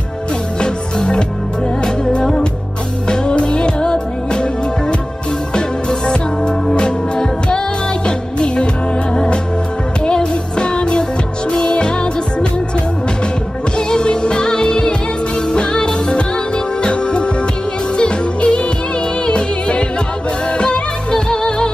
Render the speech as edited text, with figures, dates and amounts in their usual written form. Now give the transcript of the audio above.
Can't you see the glow? I'm going open. I can feel the sun whenever you're near. Every time you touch me, I just melt away. Everybody asks me why I'm smiling now from ear to ear. But I know.